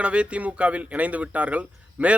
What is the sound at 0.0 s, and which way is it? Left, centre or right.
Speech, right.